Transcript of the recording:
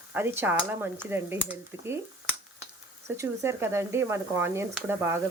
అది చాలా మంచిదండి హెల్త్కి. సో చూసారు కదండి, మనకు ఆనియన్స్ కూడా బాగా.